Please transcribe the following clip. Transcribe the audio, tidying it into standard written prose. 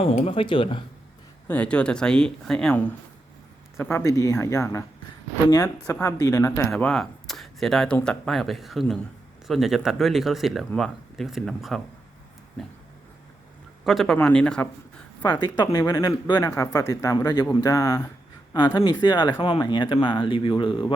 ผมก็ไม่ค่อยเจอนะ ส่วนใหญ่เจอแต่ไซส์ L สภาพดีๆหายากนะ ตัวเนี้ยสภาพดีเลยนะ แต่ว่าเสียดายตรงตัดป้ายออกไปครึ่งหนึ่ง ส่วนใหญ่จะตัดด้วยลิขสิทธิ์แหละผมว่าลิขสิทธิ์นำเข้า เนี่ย ก็จะประมาณนี้นะครับ ฝาก TikTok นี้ไว้ด้วยนะครับ ฝากติดตามไว้ด้วยเดี๋ยวผมจะถ้ามีเสื้ออะไรเข้ามาใหม่เงี้ยจะมารีวิวหรือว่า